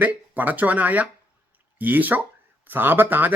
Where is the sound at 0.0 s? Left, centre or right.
Right.